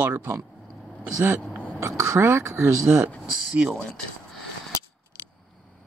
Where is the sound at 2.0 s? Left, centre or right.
Right.